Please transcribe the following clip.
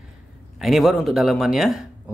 Nah, ini baru untuk dalamannya.